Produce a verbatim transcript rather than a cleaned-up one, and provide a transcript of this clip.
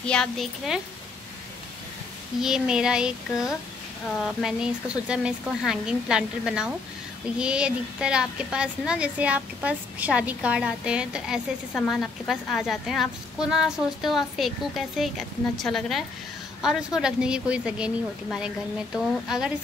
ये आप देख रहे हैं, ये मेरा एक आ, मैंने इसको सोचा मैं इसको हैंगिंग प्लांटर बनाऊं। ये अधिकतर आपके पास ना, जैसे आपके पास शादी कार्ड आते हैं तो ऐसे ऐसे सामान आपके पास आ जाते हैं, आप उसको ना सोचते हो आप फेंको कैसे, इतना अच्छा लग रहा है, और उसको रखने की कोई जगह नहीं होती हमारे घर में। तो अगर इस